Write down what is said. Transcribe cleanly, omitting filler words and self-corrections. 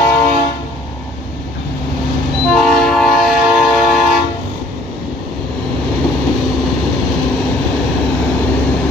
(no speech)